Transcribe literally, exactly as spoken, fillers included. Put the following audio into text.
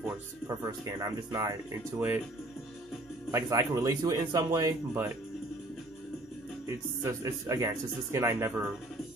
For purple skin. I'm just not into it. Like I said, I can relate to it in some way, but it's just, it's again, it's just a skin I never.